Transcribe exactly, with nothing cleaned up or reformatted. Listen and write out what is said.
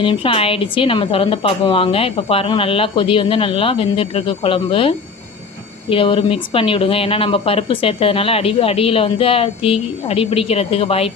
நிமிஷம் ஆயிடுச்சு. நம்ம திறந்து பார்ப்போம் வாங்க. இப்போ பாருங்கள், நல்லா கொதி வந்து நல்லா வெந்துட்டுருக்கு குழம்பு. இதை ஒரு மிக்ஸ் பண்ணி விடுங்க. ஏன்னா நம்ம பருப்பு சேர்த்ததுனால அடி அடியில் வந்து தீ அடி பிடிக்கிறதுக்கு வாய்ப்பு.